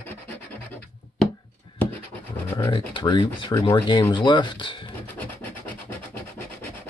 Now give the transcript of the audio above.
All right, three more games left.